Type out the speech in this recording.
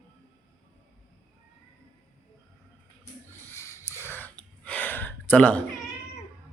चला.